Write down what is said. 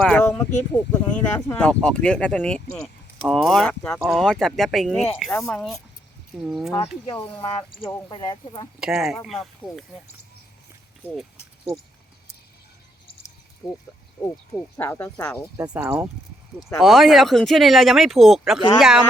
โยงเมื่อกี้ผูกตรงนี้แล้วใช่ไหม ดอกออกเยอะแล้วตัวนี้ นี่ อ๋อ จับ อ๋อ จับยัดไปอย่างนี้ เนี่ยแล้วมางี้ อืม พอที่โยงมาโยงไปแล้วใช่ไหม ใช่ แล้วก็มาผูกเนี่ย ผูก ผูก ผูกเสาต่อเสา แต่เสา ผูกเสา อ๋อที่เราขึงเชือกในเรายังไม่ผูก เราขึงยาว